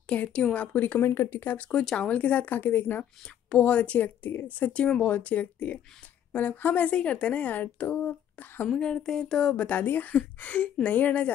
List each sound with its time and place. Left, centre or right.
0.0 s speech: left
0.9 s speech: left
1.3 s a woman's voice: left
1.6 s a woman's voice: left
3.4 s a woman's voice: left
4.7 s a woman's voice: left
8.6 s speech: centre; by 11.3 s left